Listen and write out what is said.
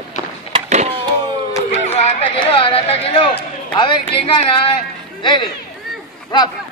Atáquelo, atáquelo. A ver quién gana, ¿eh? Dele. Rápido.